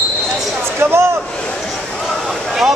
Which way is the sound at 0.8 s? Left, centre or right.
Right.